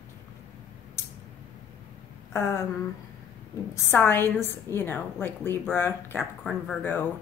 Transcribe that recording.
Signs, you know, like Libra, Capricorn, Virgo,